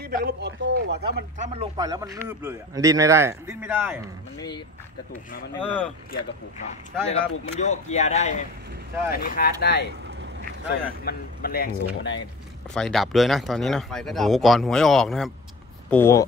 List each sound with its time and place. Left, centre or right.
0.0 s speech: right; by 4.0 s centre
5.1 s speech: centre
7.6 s speech: centre
12.7 s speech: centre